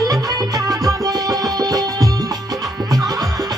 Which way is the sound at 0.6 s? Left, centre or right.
Right.